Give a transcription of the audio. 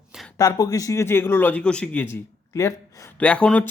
তারপর কি শিখিয়েছি? এগুলো লজিকও শিখিয়েছি, ক্লিয়ার? তো এখন হচ্ছে।